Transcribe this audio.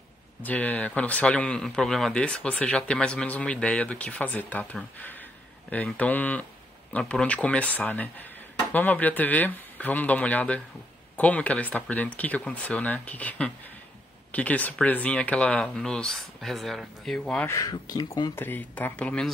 Quando você olha um problema desse, você já tem mais ou menos uma ideia do que fazer, tá, turma? Então, por onde começar, né? Vamos abrir a TV, vamos dar uma olhada como que ela está por dentro, o que que aconteceu, né? O que que é surpresinha que ela nos reserva. Eu acho que encontrei, tá? Pelo menos.